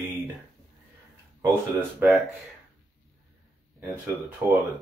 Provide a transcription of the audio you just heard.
Feed most of this back into the toilet.